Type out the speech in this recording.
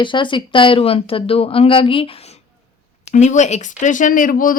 ಸಿಗ್ತಾ ಇರುವಂಥದ್ದು. ಹಂಗಾಗಿ ನೀವು ಎಕ್ಸ್ಪ್ರೆಷನ್ ಇರ್ಬೋದು.